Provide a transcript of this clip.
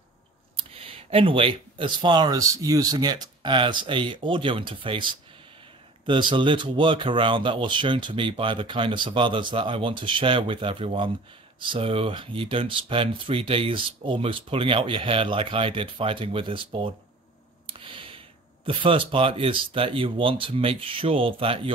Anyway, as far as using it as a audio interface, there's a little workaround that was shown to me by the kindness of others that I want to share with everyone, so you don't spend 3 days almost pulling out your hair like I did fighting with this board. The first part is that you want to make sure that